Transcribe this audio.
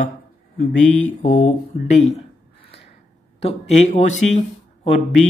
BOD। तो AOC और